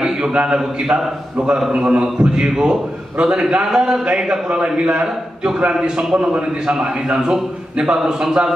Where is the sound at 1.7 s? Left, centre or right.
Right.